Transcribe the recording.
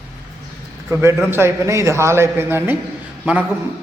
2 bedrooms అయిపోయినాయి. ఇది hall అయిపోయిందండి మనకు.